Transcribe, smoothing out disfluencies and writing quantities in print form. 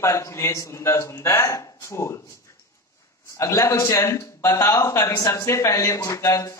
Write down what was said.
पर खिले सुंदर सुंदर फूल। अगला क्वेश्चन, बताओ कवि सबसे पहले उठकर।